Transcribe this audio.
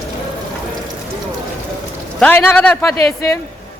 Dayı ne kadar patatesim?